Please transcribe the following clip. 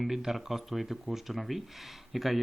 నుండి దరఖాస్తు అయితే కోరుచున్నవి. ఇక.